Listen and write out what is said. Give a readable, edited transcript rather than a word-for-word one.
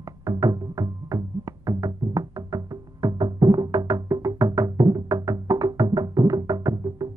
(no speech)